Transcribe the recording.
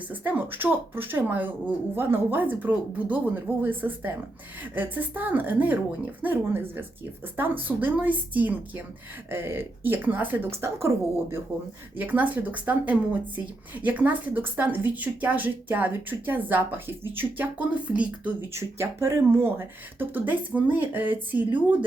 Систему. Про що я маю на увазі про будову нервової системи? Це стан нейронів, нейронних зв'язків, стан судинної стінки, і як наслідок стан кровообігу, як наслідок стан емоцій, як наслідок стан відчуття життя, відчуття запахів, відчуття конфлікту, відчуття перемоги. Тобто десь вони, ці люди,